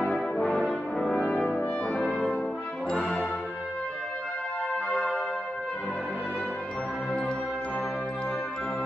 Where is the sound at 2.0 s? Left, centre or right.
Left.